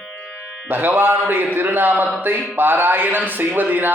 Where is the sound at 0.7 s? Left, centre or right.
Right.